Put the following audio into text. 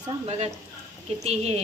बघा किती हे.